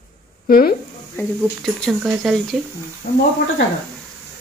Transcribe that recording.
ଆଜି ଗୁପଚୁପ ଛଙ୍କା ଚାଲିଛି। ମୋ ଫଟୋ ଛାଡ଼।